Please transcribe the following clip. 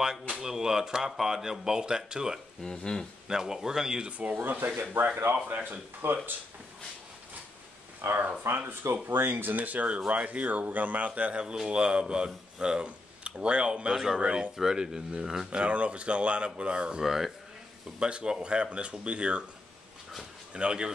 Light little tripod, and they'll bolt that to it. Mm-hmm. Now what we're going to use it for, we're going to take that bracket off and actually put our Finderscope rings in this area right here. We're going to mount that, have a little rail, mounting Those are already rail. threaded in there, huh? And I don't know if it's going to line up with our... Right. But basically what will happen, this will be here, and that'll give us